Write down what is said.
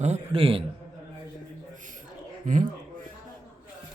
어? 프린. 응?